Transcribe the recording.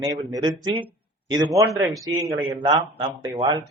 நினைவில் நிறுத்தி இது போன்ற விஷயங்களை எல்லாம் நம்முடைய வாழ்க்கை.